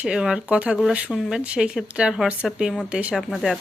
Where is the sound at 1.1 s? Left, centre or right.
Centre.